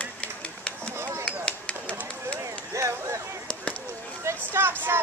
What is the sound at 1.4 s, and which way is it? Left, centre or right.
Chop, left.